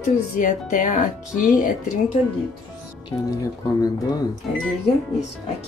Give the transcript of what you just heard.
Litros e até aqui é 30 litros. Que ele recomendou? Aí liga, isso. Aqui.